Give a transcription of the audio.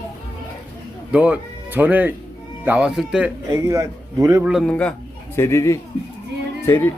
너 전에 나왔을 때 애기가 노래 불렀는가? 제릴이? 제릴.